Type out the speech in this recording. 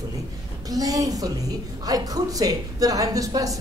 Playfully, I could say that I am this person.